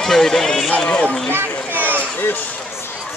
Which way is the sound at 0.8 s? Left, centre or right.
Left.